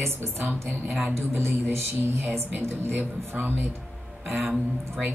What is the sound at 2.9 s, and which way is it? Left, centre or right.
Speech, right.